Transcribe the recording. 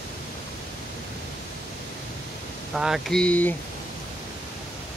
Aquí.